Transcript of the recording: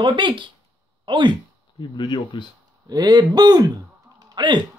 Repique. Ah oui. Il me le dit en plus. Et boum. Allez.